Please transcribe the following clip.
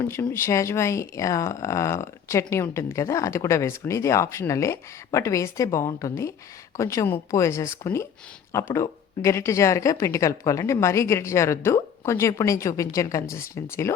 కొంచెం షేజ్వాయి చట్నీ ఉంటుంది కదా, అది కూడా వేసుకుని, ఇది ఆప్షనలే బట్ వేస్తే బాగుంటుంది. కొంచెం ఉప్పు వేసేసుకుని అప్పుడు గరిటె జారుగా పిండి కలుపుకోవాలండి. మరీ గరిటె జారొద్దు, కొంచెం ఇప్పుడు నేను చూపించిన కన్సిస్టెన్సీలో.